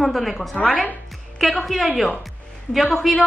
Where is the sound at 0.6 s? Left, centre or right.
Left.